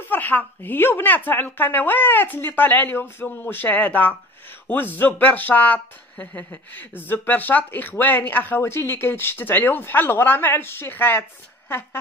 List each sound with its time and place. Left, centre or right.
0.0 s speech: left